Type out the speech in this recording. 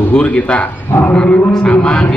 Luhur kita bersama.